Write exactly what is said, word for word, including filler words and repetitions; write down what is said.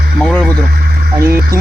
मंगरुळ बुद्रुक. आणि तुम्ही.